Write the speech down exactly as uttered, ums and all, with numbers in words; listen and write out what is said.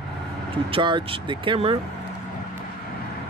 To charge the camera.